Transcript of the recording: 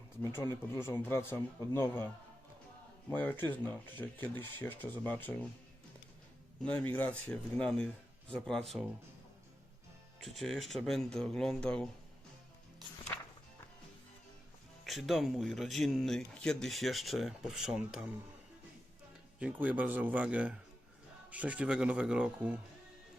Zmęczony podróżą wracam od nowa. Moja ojczyzna, czy cię kiedyś jeszcze zobaczę? Na emigrację wygnany za pracą. Czy cię jeszcze będę oglądał? Czy dom mój rodzinny kiedyś jeszcze posprzątam? Dziękuję bardzo za uwagę. Szczęśliwego nowego roku.